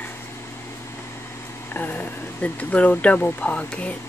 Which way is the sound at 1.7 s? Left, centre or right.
Left.